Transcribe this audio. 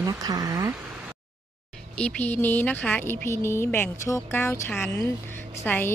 นะคะ EP นี้นะคะ EP นี้แบ่งโชค 9 ชั้นไซ